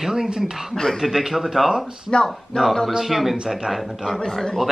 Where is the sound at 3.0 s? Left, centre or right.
Centre.